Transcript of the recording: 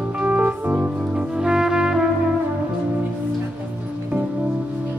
(no speech)